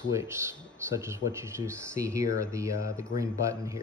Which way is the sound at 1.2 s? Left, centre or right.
Left.